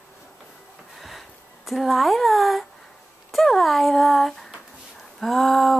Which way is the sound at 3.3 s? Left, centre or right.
Centre.